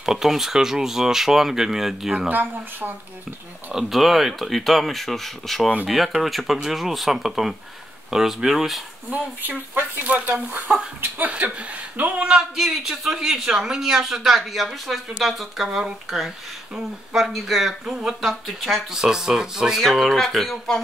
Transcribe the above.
Потом схожу за шлангами отдельно. А там вон шланги. Да, и там еще шланги. Я, короче, погляжу, сам потом разберусь. Ну, в общем, спасибо там. Ну, у нас 9 часов вечера, мы не ожидали. Я вышла сюда со сковородкой. Ну, парни говорят, ну вот нас встречают со сковородкой.